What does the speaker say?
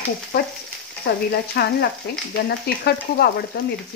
खूपच चवीला छान लागते. ज्यांना तिखट खूप आवडतं, मिरची.